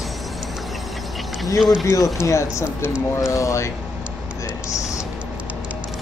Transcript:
You would be looking at something more like this.